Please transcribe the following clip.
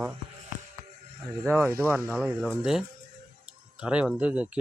எதுவாக இருந்தாலும் இதில் வந்து தரை வந்து.